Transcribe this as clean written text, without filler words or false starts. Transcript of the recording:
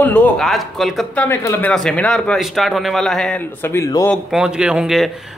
लोग आज कोलकाता में कल मेरा सेमिनार स्टार्ट होने वाला है, सभी लोग पहुंच गए होंगे।